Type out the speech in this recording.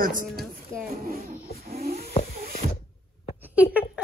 And I'm scared.